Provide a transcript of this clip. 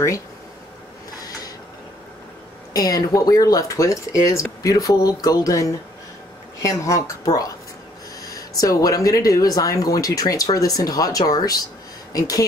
And what we are left with is beautiful golden ham hock broth. So what I'm going to do is I'm going to transfer this into hot jars and can.